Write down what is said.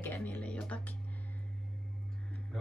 Tekee niille jotakin.